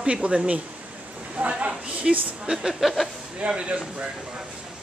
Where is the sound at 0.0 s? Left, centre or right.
Right.